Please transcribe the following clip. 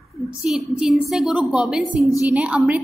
जिनसे गुरु गोबिंद सिंह जी ने अमृत।